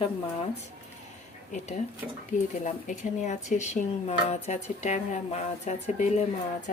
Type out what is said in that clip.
মাছ এটা দিয়ে দিলাম। এখানে আছে শিং মাছ, আছে ট্যাংরা মাছ, আছে বেলে মাছ।